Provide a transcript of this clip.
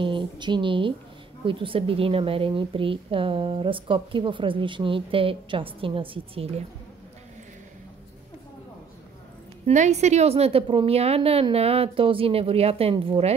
Чинии, които са били намерени при разкопки в различните части на Сицилия. Най-сериозната промяна на този невероятен дворец.